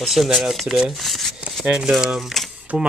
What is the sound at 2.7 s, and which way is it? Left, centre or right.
Speech, right.